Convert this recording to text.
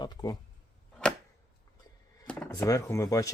Зверху ми бачимо.